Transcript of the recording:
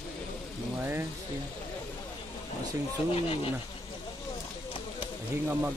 Nungai si. Masing su na. Hinga mak.